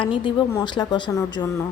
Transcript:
পানি দিব মশলা কষানোর জন্য।